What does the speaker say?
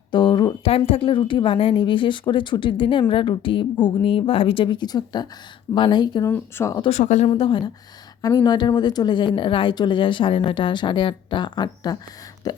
তো টাইম থাকলে রুটি বানায় নিই, বিশেষ করে ছুটির দিনে আমরা রুটি, ঘুগনি বা হাবিজাবি কিছু একটা বানাই, কারণ অত সকালের মধ্যে হয় না। আমি 9টার মধ্যে চলে যাই, রায় চলে যায় 9:30, 8:30, 8টা। তো।